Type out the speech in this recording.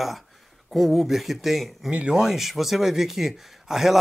Com o Uber, que tem milhões, você vai ver que a relação.